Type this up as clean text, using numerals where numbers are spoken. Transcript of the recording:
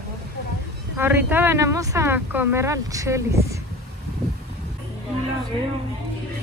Ahorita venimos a comer al Chili's. No la veo.